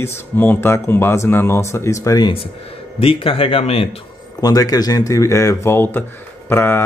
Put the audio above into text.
Montar com base na nossa experiência. De carregamento, quando é que a gente volta para